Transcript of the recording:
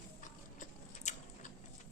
(no speech)